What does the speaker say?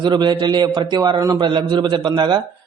Luxury budget ಅಲ್ಲಿ ಪ್ರತಿ ವಾರನೂ luxury budget ಬಂದಾಗ.